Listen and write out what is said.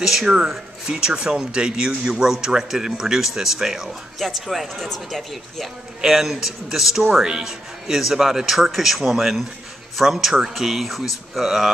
This your feature film debut? You wrote, directed, and produced this, Veyo. That's correct. That's my debut, yeah. And the story is about a Turkish woman from Turkey who's